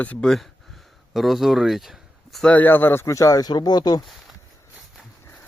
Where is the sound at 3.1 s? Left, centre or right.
Left.